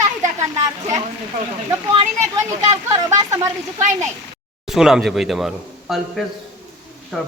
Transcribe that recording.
ચાહિદા કરનાર છે ને પાણીનો એકલો નિકાલ કરો બસ, તમારે બીજું કઈ નહીં. શું નામ છે ભાઈ તમારું? અલ્પેશ.